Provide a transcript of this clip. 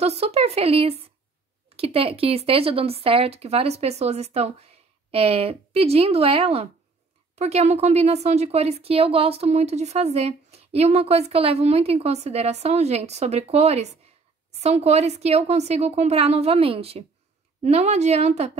Tô super feliz que esteja dando certo, que várias pessoas estão pedindo ela, porque é uma combinação de cores que eu gosto muito de fazer. E uma coisa que eu levo muito em consideração, gente, sobre cores, são cores que eu consigo comprar novamente. Não adianta.